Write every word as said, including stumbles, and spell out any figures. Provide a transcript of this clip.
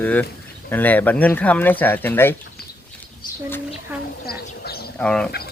นั่นแหละบัดเงินคำเนี่ยสะจังได เงินคำกะ เอา.